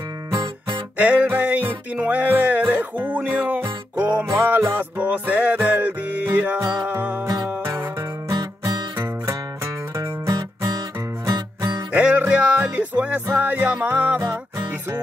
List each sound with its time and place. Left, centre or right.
0.9 s music: right
8.9 s music: right
9.9 s music: right
11.9 s music: right